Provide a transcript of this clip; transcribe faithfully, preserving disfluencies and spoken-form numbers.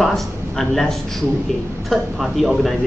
Trust unless through a third-party organization.